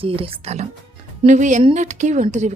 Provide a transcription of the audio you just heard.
చేరే స్థలం. నువ్వు ఎన్నటికీ ఒంటరివి.